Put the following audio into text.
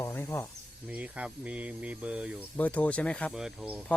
ไหมพ่อ มีครับมีเบอร์อยู่ เบอร์โทรใช่ไหมครับ เบอร์โทร พ่อ